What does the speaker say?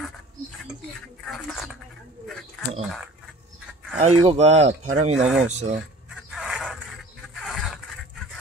아, 이거 봐. 바람이 너무 없어.